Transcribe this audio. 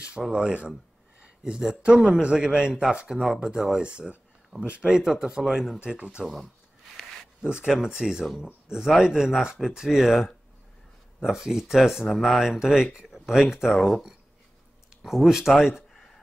פארלוירן. איז דער תמים איז ער געווען דווקא נאר בדורותיו, אבער שפעטער האט ער פארלוירן דעם טיטל תמים. דאס קען מען צוזאגן. דער זיידע אין אחבי תבואה, דף י"ט אינעם נייעם דרוק, ברענגט אראפ וואו שטייט.